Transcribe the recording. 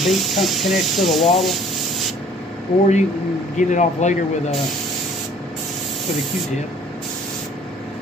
Beak connects to the wattle, or you can get it off later with a Q-tip.